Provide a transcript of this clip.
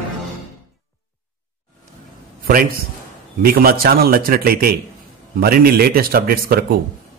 Friends, మీకు మా channel నచ్చినట్లయితే మరిన్ని లేటెస్ట్ అప్డేట్స్ కొరకు.